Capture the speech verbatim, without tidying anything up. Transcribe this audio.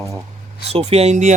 Sophia India.